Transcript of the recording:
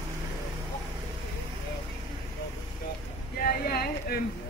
Yeah.